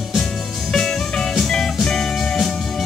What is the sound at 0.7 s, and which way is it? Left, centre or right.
Music, centre.